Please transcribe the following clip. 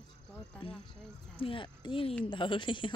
Bao ta là sẽ chả. Như linh đầu liền.